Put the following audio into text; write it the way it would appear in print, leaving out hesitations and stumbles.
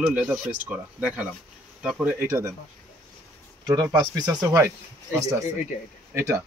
Leather paste করা দেখালাম। তারপরে এটা দেন, টোটাল 5 পিস আছে হোয়াইট, 5টা আছে। এটা।